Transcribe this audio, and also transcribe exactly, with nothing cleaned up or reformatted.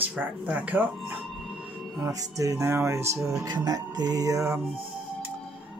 Rack back up. All I have to do now is uh, connect the um,